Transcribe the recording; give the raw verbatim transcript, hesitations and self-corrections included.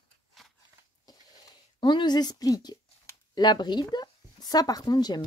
On nous explique la bride. Ça, par contre, j'aime